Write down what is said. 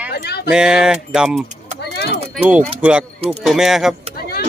แม่ดำ ลูกเผือกลูกตัวแม่ครับ